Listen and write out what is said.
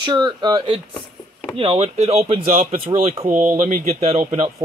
Sure, it's, you know, it opens up. It's really cool. Let me get that open up for